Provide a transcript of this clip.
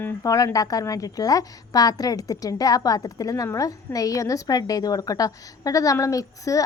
പോള ഉണ്ടാക്കാൻ വേണ്ടിയിട്ടുള്ള പാത്രം എടുത്തിട്ടുണ്ട്. ആ പാത്രത്തിൽ നമ്മൾ നെയ്യൊന്ന് സ്പ്രെഡ് ചെയ്ത് കൊടുക്കട്ടോ. എന്നിട്ട് നമ്മൾ മിക്സ്.